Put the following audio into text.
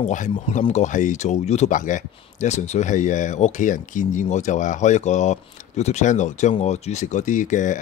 我係冇諗過係做 YouTuber 嘅，因為純粹係我屋企人建議我就話開一個 YouTube channel，將我煮食嗰啲嘅。